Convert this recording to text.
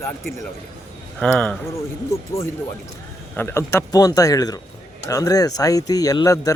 ಆಗ್ತಿರ್ಲಿಲ್ಲ ಅವರಿಗೆ. ಅವರು ಹಿಂದೂ, ಪ್ರೋ ಹಿಂದೂ ಆಗಿದ್ದರು. ಅದು ತಪ್ಪು ಅಂತ ಹೇಳಿದರು. ಅಂದರೆ ಸಾಹಿತಿ ಎಲ್ಲ.